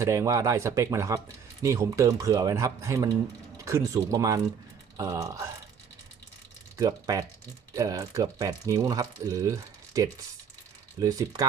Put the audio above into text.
สดงว่าได้สเปคมาแล้วครับ นี่ผมเติมเผื่อไว้นะครับ ให้มันขึ้นสูงประมาณ เกือบ8นิ้วนะครับ หรือ 7 หรือ